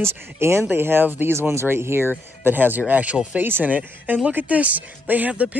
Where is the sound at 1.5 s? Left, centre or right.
Right.